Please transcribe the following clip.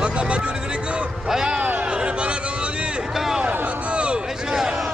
Langkah maju negeriku. Saya. Negeri Barat Teknologi. Satu. Malaysia.